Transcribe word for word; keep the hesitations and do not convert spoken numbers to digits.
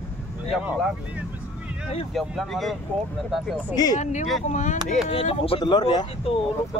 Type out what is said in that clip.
Tiga bulan. Tiga bulan baru menetas. Kasihan dia mau kemana? Mau bertelur dia. Itu lupa.